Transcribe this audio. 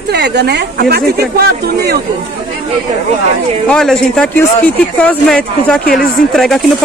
Entrega, né? A partir de quanto, Nildo? Olha, gente, aqui os kits cosméticos aqui, eles entregam aqui no